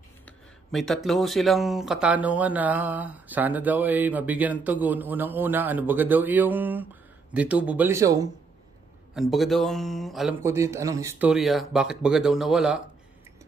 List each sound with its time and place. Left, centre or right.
0.7 s speech: centre